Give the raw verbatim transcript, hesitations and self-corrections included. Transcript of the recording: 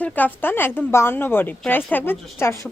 কাফতান একদম বাউন্ন body, price থাকবে চারশো।